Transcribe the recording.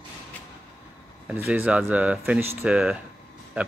And these are the finished.